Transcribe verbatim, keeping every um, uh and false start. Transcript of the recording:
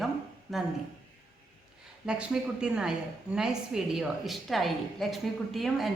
നന്ദി. Lakshmikutty Nair, nice video, ഇഷ്ടമായി. ലക്ഷ്മിക്കുട്ടിയും.